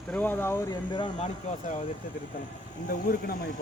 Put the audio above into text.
திருவாதவூர் எம்பிரான் மாணிக்கவாசகர் அவதரித்த திருத்தலம். இந்த ஊருக்கு நம்ம இப்போ